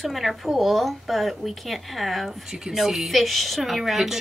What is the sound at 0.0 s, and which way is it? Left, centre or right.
A woman's voice, centre.